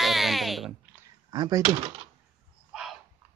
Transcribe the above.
Keren teman-teman. Apa itu? Wow.